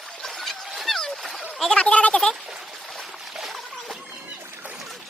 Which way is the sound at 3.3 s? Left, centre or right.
Centre.